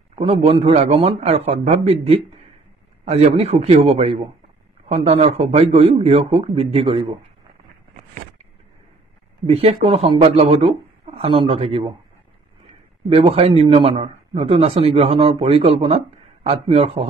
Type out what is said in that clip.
কোনো বন্ধুৰ আগমন আৰু সদ্ভাৱ বৃদ্ধিত আজি আপুনি সুখী হ'ব পাৰিব। সন্তানৰ সৌভাগ্যইও গৃহসুখ বৃদ্ধি কৰিব। বিশেষ কোনো সংবাদ লাভতো আনন্দ থাকিব। ব্যৱসায় নিম্নমানৰ। নতুন আঁচনি গ্ৰহণৰ পৰিকল্পনাত আত্মীয়ৰ।